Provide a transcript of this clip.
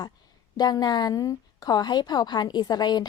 ดังนั้นขอให้เผ่าพันธุ์อิสราเอล